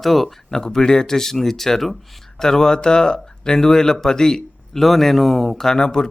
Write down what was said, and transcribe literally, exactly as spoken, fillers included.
నాకు పీడియాట్రిషియన్ ఇచ్చారు. తర్వాత రెండు వేల పదిలో నేను ఖానాపూర్.